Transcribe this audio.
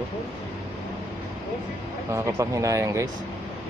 Nakakapanghinayang guys.